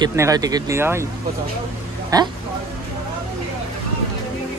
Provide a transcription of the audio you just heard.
कितने का टिकट लिया भाई? 50। हैं?